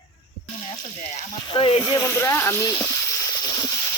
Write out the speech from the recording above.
তো এই যে বন্ধুরা, আমি।